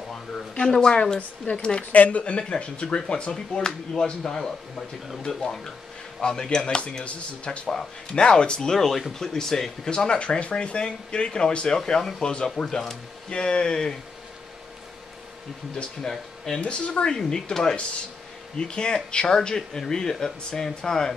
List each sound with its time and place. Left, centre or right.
0.1 s a sound: centre
1.0 s speech: centre
6.2 s speech: centre
7.1 s speech: left
7.6 s speech: centre
8.7 s speech: centre
9.8 s speech: left
12.6 s speech: centre
13.3 s speech: left
15.7 s speech: centre
16.6 s speech: left
17.1 s speech: centre